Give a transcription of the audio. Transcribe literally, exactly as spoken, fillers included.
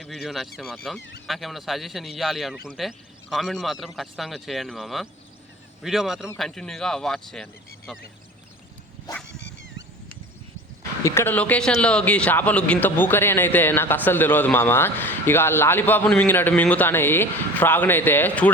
Video నచ్చితే మాత్రం నాకేమైనా సజెషన్ ఇవ్వాలి అనుకుంటే కామెంట్ మాత్రం ఖచ్చితంగా చేయండి మామ. వీడియో మాత్రం కంటిన్యూగా వాచ్ చేయండి. ఓకే, ఇక్కడ లొకేషన్లో ఈ చేపలు గింత బూకరీ అని అయితే నాకు అస్సలు తెలియదు మామ. ఇక లాలీపాప్ను మింగినట్టు మింగుతానాయి ఫ్రాగ్ని అయితే. చూడ.